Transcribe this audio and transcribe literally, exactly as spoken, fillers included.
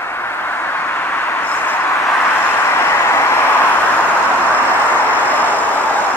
(no speech)